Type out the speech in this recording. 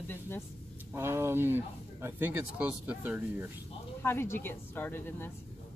Business? I think it's close to 30 years. How did you get started in this?